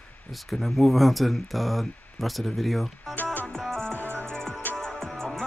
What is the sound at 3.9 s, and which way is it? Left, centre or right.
Music, right.